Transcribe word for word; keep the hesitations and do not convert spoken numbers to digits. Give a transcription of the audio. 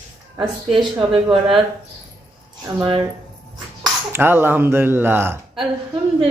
আজকে শবে বরাত আমার। আলহামদুলিল্লাহ। আলহামদুলিল্লাহ।